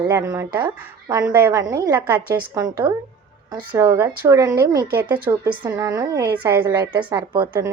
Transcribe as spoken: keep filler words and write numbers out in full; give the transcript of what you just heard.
అనమాట. One by one ఇలా cut చేసుకుంటూ స్లోగా చూడండి, మీకైతే చూపిస్తున్నాను ఏ సైజులో అయితే సరిపోతుంది.